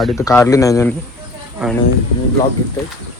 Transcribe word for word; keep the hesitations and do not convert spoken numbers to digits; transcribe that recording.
गाडी तर कारली नाही त्यांनी आणि मी ब्लॉग घेतोय.